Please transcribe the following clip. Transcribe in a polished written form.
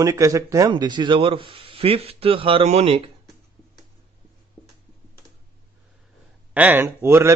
कह सकते हैं हम। This is our fifth harmonic and overlapping.